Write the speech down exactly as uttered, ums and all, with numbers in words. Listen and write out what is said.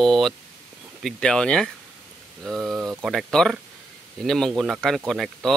Pigtailnya, eh, konektor ini menggunakan konektor.